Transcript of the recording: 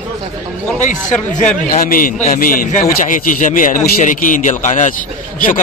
والله يسر الجميع. امين امين، وتحياتي لجميع المشتركين ديال القناة. شكرا.